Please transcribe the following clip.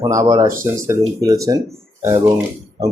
এখন আবার আসছেন, সেলুন খুলেছেন এবং।